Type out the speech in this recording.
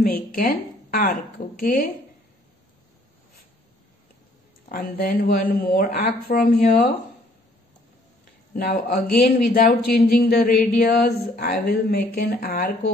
Make an arc, okay? And then one more arc from here. Now again, without changing the radius, I will make an arc.